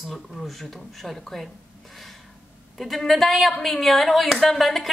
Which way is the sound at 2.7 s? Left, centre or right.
Centre.